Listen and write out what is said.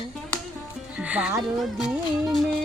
12 দিনে।